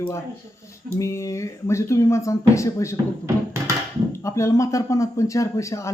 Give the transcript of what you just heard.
किंवा मी म्हणजे तुम्ही माणसानं पैसे पैसे करतो, पण आपल्याला म्हातारपणात पण चार पैसे.